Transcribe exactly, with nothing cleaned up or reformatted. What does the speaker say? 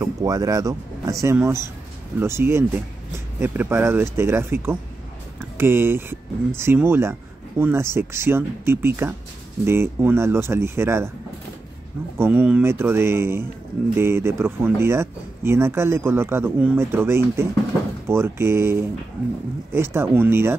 Cuadrado. Hacemos lo siguiente. He preparado este gráfico que simula una sección típica de una losa aligerada, ¿no? Con un metro de, de, de profundidad, y en acá le he colocado un metro veinte porque esta unidad.